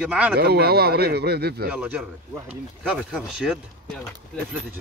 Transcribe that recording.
معانا. هو إبراهيم افلت. يلا جرب. واحد يمسك. خافش خافش شد. يلا. افلت.